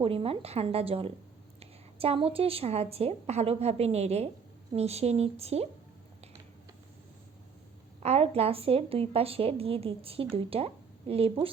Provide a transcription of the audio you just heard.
পরিমাণ ঠান্ডা জল। চামচের সাহায্যে ভালোভাবে নেড়ে মিশিয়ে নিচ্ছি। আর গ্লাসের দুই পাশে দিয়ে দিচ্ছি দুইটা লেবুর।